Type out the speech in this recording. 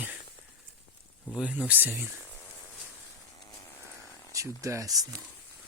Вигнувся він. Чудесно.